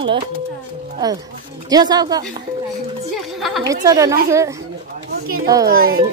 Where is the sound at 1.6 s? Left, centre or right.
Centre.